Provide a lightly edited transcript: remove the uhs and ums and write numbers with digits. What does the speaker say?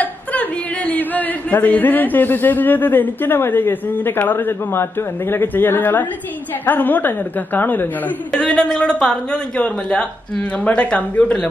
എത്ര വീഡിയോ ലീവ വരുന്നത്? അതെ, ഇതിന് ചെയ്ത് ചെയ്ത് ചെയ്ത് എനിക്ക് തന്നെ മതി കേസ്. ഇതിന്റെ കളർ ചിലപ്പോ മാറ്റും, എന്തെങ്കിലുമൊക്കെ ചെയ്യാം. ഞങ്ങളെ ആ റിമോട്ട് ഞാൻ എടുക്കാം, കാണൂലോ ഞങ്ങളെ. ഇത് പിന്നെ നിങ്ങളോട് പറഞ്ഞോന്ന് എനിക്ക് ഓർമ്മയില്ല. നമ്മുടെ കമ്പ്യൂട്ടറില്ല.